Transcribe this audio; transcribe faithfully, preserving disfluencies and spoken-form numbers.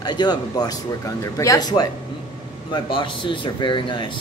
I do have a boss to work under, but Yep. guess what? My bosses are very nice.